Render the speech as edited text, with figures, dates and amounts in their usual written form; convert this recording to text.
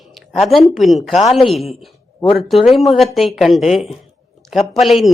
அதன் பின் காலையில் ஒரு துறைமுகத்தை கண்டு கப்பலை.